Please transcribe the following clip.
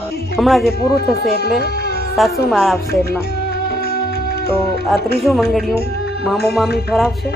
હમણાં જે પૂરું થશે એટલે સાસુમાં આવશે એમના. તો આ ત્રીજું મંગળિયું મામો મામી ફરાવશે.